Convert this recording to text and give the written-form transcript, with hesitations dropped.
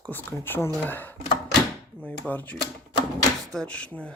Skończone. Najbardziej wsteczny.